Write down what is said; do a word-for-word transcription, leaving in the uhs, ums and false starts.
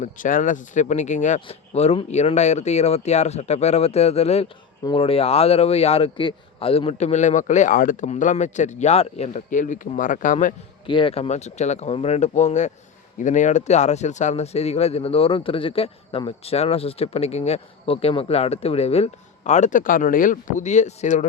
சேனலை சப்ஸ்கிரைப் பண்ணிக்கோங்க. வரும் இரண்டாயிரத்தி இருபத்தி ஆறு சட்டப்பேரவைத் தேர்தலில் உங்களுடைய ஆதரவு யாருக்கு? அது மட்டும் இல்லை மக்களே, அடுத்த முதலமைச்சர் யார் என்ற கேள்விக்கு மறக்காமல் கீழே கமெண்ட் செக்ஷனில் கமெண்ட் பண்ணிட்டு போங்க. இதனை அடுத்து அரசியல் சார்ந்த செய்திகளை தினந்தோறும் தெரிஞ்சுக்க நம்ம சேனலை சப்ஸ்கிரைப் பண்ணிக்கோங்க. ஓகே மக்களே, அடுத்த வீடியோவில் அடுத்த காணொலியில் புதிய செய்தியுடன்.